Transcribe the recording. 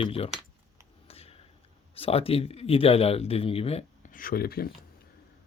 Biliyorum. Saat 7 aylar dediğim gibi şöyle yapayım.